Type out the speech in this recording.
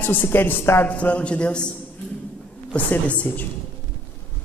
Se você quer estar no trono de Deus, você decide.